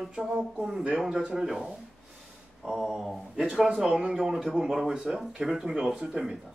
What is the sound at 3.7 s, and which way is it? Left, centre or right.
Speech, centre.